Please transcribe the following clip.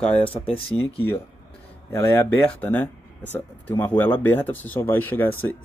Essa pecinha aqui, ó. Ela é aberta, né? Tem uma arruela aberta, você só vai chegar esse